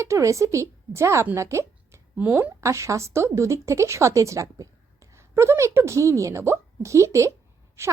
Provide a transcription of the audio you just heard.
একটা রেসিপি যা আপনাকে মন আর স্বাস্থ্য দুদিক থেকেই সতেজ রাখবে। প্রথমে একটু ঘি নিয়ে নেব। ঘিতে